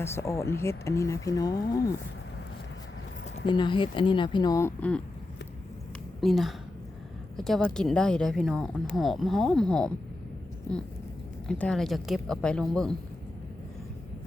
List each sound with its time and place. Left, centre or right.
0.0 s speech: centre
3.4 s speech: centre
6.1 s a woman's voice: centre
11.4 s speech: centre